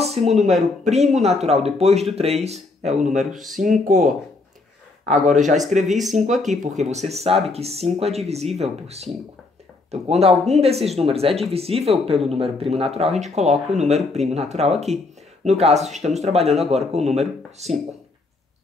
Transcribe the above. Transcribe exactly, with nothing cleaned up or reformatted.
Próximo número primo natural depois do três é o número cinco. Agora eu já escrevi cinco aqui, porque você sabe que cinco é divisível por cinco. Então, quando algum desses números é divisível pelo número primo natural, a gente coloca o número primo natural aqui. No caso, estamos trabalhando agora com o número cinco.